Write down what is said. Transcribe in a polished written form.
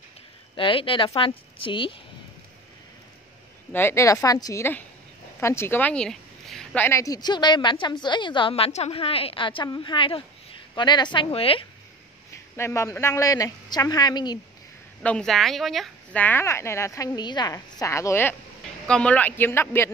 Đấy, đây là Phan Chí. Đấy, đây là Phan Chí này. Phan Chí các bác nhìn này. Loại này thì trước đây em bán 150 nhưng giờ em bán 120, 120 thôi. Còn đây là xanh Huế. Này mầm nó đang lên này, 120.000. Đồng giá nhé các bác nhá. Giá loại này là thanh lý giả xả rồi ấy. Còn một loại kiếm đặc biệt.